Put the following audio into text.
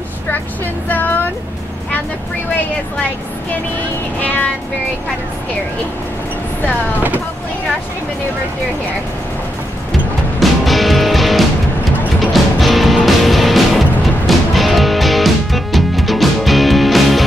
Construction zone, and the freeway is like skinny and very kind of scary. So hopefully Josh can maneuver through here.